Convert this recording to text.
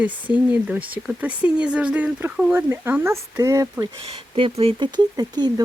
Осінній дощик. От осінній завжди він прохолодний, а у нас теплий. Теплий такий.